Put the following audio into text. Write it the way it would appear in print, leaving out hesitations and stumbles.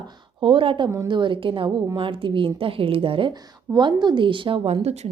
ಹೋರಾಟ ಮುಂದುವರಿಕೆ ನಾವು ಮಾಡ್ತೀವಿ ಅಂತ ಹೇಳಿದ್ದಾರೆ. ಒಂದು ದೇಶ ಒಂದು ಚುನಾವಣೆ.